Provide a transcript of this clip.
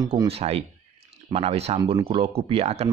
Langkung sae. Menawi sampun kula kupiyakaken.